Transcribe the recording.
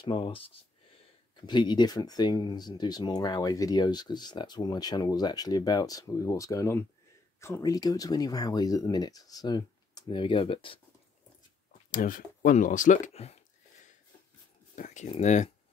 Masks, completely different things, and do some more railway videos, because that's what my channel was actually about, with what's going on. Can't really go to any railways at the minute, so there we go. But have one last look back in there.